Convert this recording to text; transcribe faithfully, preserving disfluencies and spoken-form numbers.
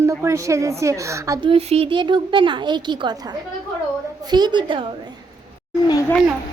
সুন্দর করে সেজেছে, আর তুমি ফি দিয়ে ঢুকবে না, এই কি কথা? ফি দিতে হবে নেই জানো।